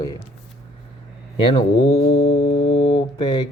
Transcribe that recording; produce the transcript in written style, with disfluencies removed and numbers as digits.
얘는 5 빼기.